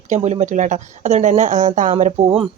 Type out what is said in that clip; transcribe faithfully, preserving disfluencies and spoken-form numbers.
പോലും പറ്റില്ല കേട്ടോ. അതുകൊണ്ട് തന്നെ താമരപ്പൂവും.